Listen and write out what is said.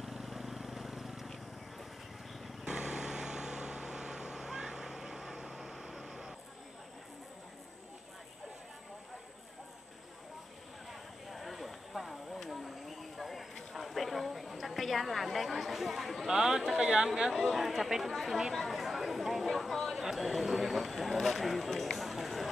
ไปดูจักรยานหลานได้ไหม อ๋อ จักรยานครับ จะไปดูที่นี่ได้ไหม